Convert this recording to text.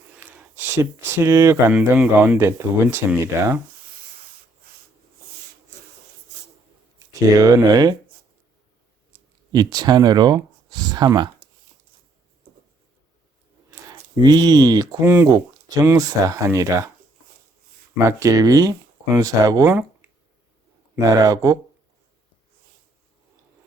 17관등 가운데 두 번째입니다. 개언을 이찬으로 삼아 위군국 정사하니라. 맡길 위 군사국 나라국.